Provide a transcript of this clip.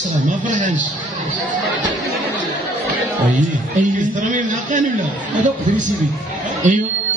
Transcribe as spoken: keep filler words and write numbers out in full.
ما فرحانش. اييه اييه ترمي معقان ولا؟ هذا قدري سيدي. ايوا.